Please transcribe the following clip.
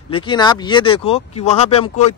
लेकिन आप ये देखो कि वहाँ पे हमको।